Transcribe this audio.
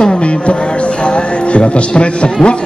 Momento, tirata stretta qua.